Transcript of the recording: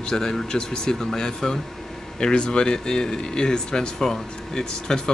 That I just received on my iPhone. Here is what it is transformed. It's transformed.